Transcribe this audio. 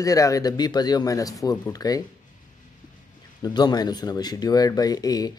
ځای راغی، د b په ځای minus 4 put کړئ، نو دوه ماینسونه به شي، divide by a.